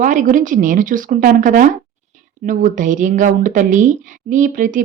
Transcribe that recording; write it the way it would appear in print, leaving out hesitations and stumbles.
వారి గురించి నేను చూసుకుంటాను కదా. నువ్వు ధైర్యంగా ఉండు తల్లి. నీ ప్రతి